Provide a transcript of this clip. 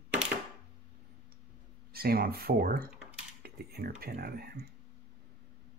Same on 4. Get the inner pin out of him.